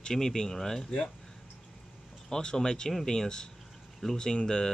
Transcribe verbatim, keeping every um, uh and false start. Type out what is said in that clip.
Jimmy bean, right? Yeah. Also, my Jimmy bean is losing the.